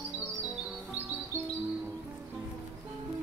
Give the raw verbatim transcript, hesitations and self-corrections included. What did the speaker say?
(no speech)